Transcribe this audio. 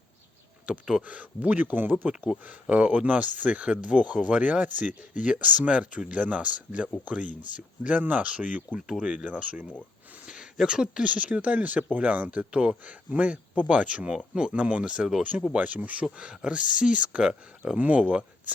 Тобто в будь-якому випадку одна з цих двох варіацій є смертю для нас, для українців, для нашої культури, для нашої мови. Якщо трішечки детальніше поглянути, то ми побачимо, ну, на мовне середовище, ми побачимо, що російська мова — це